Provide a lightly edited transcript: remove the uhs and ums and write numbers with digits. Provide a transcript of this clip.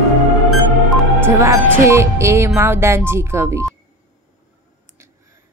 જવાબ છે એ માવદાનજી કવિ.